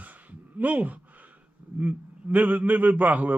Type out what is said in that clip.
Ну, невибаглива.